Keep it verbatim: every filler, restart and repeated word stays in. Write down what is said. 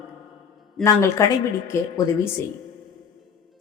நாங்கள் கடைபிடிக்க உதவி செய்யும்.